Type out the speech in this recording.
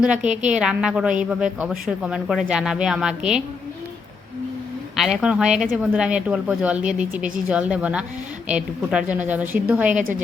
বন্ধুরা কে কে রান্না করো এইভাবে অবশ্যই কমেন্ট করে জানাবে আমাকে। আর এখন হয়ে গেছে বন্ধুরা, আমি একটু অল্প জল দিয়ে দিচ্ছি, বেশি জল দেবো না, একটু ফুটার জন্য। জল সিদ্ধ হয়ে গেছে।